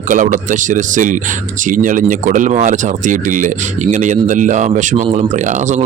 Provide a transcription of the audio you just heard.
അവിടുത്തെ ശിരസിൽ ചീഞ്ഞളിഞ്ഞ കുടൽമാല ചാർത്തിയിട്ടില്ലേ? ഇങ്ങനെ എന്തെല്ലാം വിഷമങ്ങളും പ്രയാസങ്ങളും.